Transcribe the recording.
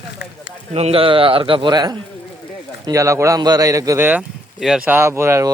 நுங்க அறுக்க போகிறேன். இங்கெல்லாம் குழம்பு வேறு இருக்குது. இவர் சாப்பிட்றார்.